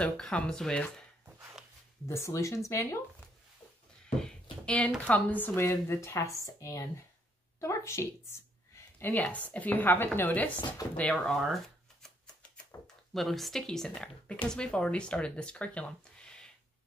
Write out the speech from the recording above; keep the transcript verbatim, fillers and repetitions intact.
Comes with the solutions manual and comes with the tests and the worksheets. And yes, if you haven't noticed, there are little stickies in there because we've already started this curriculum.